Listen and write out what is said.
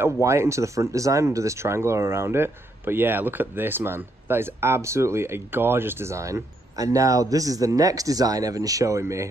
White into the front design under this triangle around it. But yeah, look at this, man. That is absolutely a gorgeous design. And now this is the next design Evan's showing me.